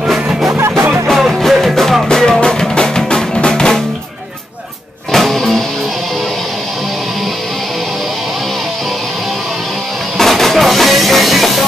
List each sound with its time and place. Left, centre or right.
0.5 s music: right
1.0 s music: centre
5.1 s music: centre
10.1 s music: centre